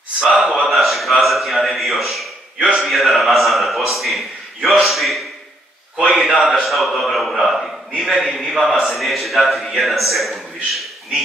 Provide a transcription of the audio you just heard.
Svako od nas će kazati: ja ne bi još, još bi jedan Ramazan da postim, još bi koji dan da šta od dobra uradim. Ni meni, ni vama se neće dati ni jedan sekund više. Ni.